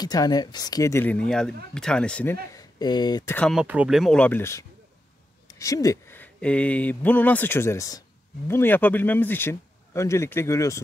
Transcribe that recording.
İki tane fiskiye deliğinin, yani bir tanesinin tıkanma problemi olabilir. Şimdi bunu nasıl çözeriz? Bunu yapabilmemiz için öncelikle görüyorsunuz.